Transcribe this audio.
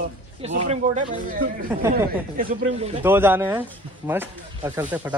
ये supreme court है, ये सुप्रीम कोर्ट है। दो जाने हैं मस्त, और चलते फटाफट।